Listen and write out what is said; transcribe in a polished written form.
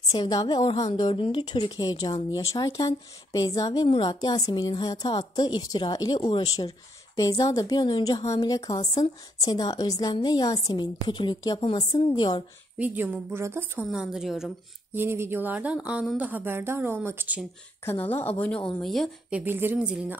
Sevda ve Orhan dördüncü çocuk heyecanını yaşarken Beyza ve Murat Yasemin'in hayata attığı iftira ile uğraşır. Beyza da bir an önce hamile kalsın, Seda, Özlem ve Yasemin kötülük yapamasın diyor. Videomu burada sonlandırıyorum. Yeni videolardan anında haberdar olmak için kanala abone olmayı ve bildirim zilini